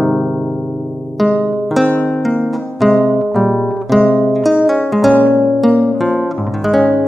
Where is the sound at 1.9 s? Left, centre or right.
Left.